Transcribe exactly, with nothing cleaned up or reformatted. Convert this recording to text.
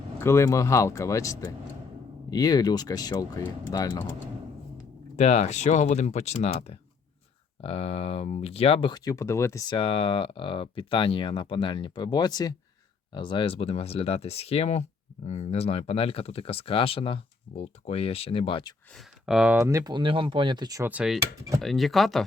Коли мигалка, бачите? І релюшка щолкає дальнього. Так, з чого будемо починати? Ем, я би хотів подивитися е, питання на панельній приборці. Е, Зараз будемо розглядати схему. М, Не знаю, панелька тут яка скрашена, бо такої я ще не бачив. Е, Не, не гон поняти, що цей індикатор.